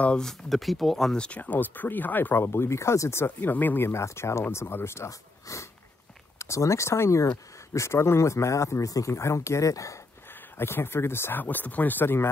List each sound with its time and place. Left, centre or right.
0.0 s speech: centre
1.1 s speech: centre; by 3.3 s left
3.3 s speech: left
10.6 s speech: left
11.4 s speech: left